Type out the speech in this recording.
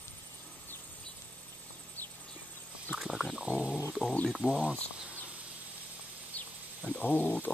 Looks like an old, it was an old,